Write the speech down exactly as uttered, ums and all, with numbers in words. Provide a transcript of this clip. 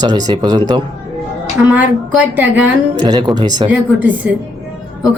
হয়েছে এই পর্যন্ত? আমার কয়টা গান রেকর্ড হয়েছে? রেকর্ড হয়েছে।